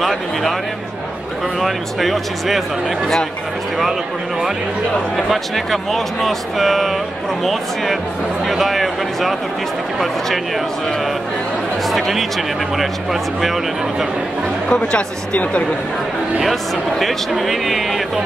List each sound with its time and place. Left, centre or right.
0.0 s speech: centre
1.6 s speech: centre
5.1 s speech: centre
11.9 s speech: centre
14.7 s speech: left
17.0 s speech: centre